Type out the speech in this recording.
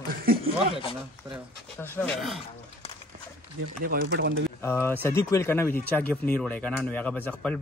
واخله کنه. صدیق ویل کنه وی چې چا ګفټ نه وروړی کنه، نو هغه به زه خپل.